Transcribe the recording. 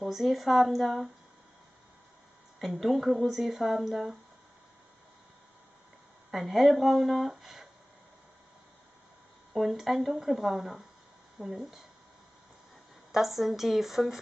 Roséfarbener, ein dunkelroséfarbener, ein hellbrauner und ein dunkelbrauner. Moment. Das sind die 5.